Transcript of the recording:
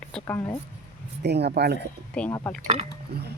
இருக்காங்க. தேங்காய் பாலுக்கு. தேங்காய் பாலுக்கு.